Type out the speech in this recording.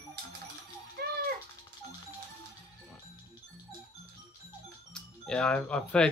Yeah, I've played